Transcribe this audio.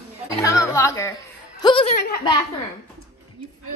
Become a vlogger. Who's in the bathroom?